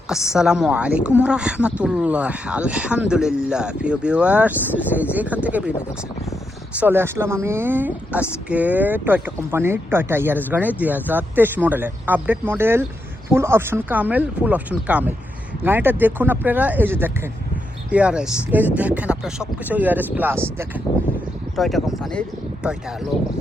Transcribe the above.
আসসালামু আলাইকুম রহমতুল্লাহ। আলহামদুলিল্লাহ। প্রিয় ভিউয়ার্স, যে যেখান থেকে ভিডিও দেখছেন, চলে আসলাম আমি আজকে টয়োটা কোম্পানির টয়োটা ইয়ারিস গাড়ি, 2023 মডেলের update model, full option Kamil, full option Kamil. গাড়িটা দেখুন আপনারা, এই যে দেখেন ইয়ারিস, এই যে দেখেন আপনারা সব কিছু ইয়ারিস প্লাস। দেখেন টয়োটা কোম্পানির টয়োটা লোগো।